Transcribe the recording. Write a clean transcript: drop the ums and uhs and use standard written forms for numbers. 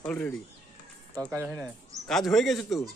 Already. তাও কাজ হয় না? কাজ হয়ে গেছে তো।